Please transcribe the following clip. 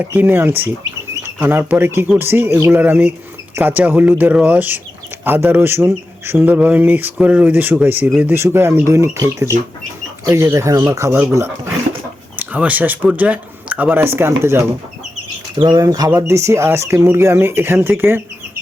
কিনে আনছি। আনার পরে কি করছি, এগুলার আমি কাঁচা হলুদের রস, আদা রসুন সুন্দরভাবে মিক্স করে রোদে শুকাইছি। রোদে শুকাই আমি দৈনিক খাইতে দিই। এই যে দেখেন আমার খাবারগুলা, খাবার শেষ পর্যায়ে আবার আজকে আনতে যাব। এভাবে আমি খাবার দিছি। আর আজকে মুরগি আমি এখান থেকে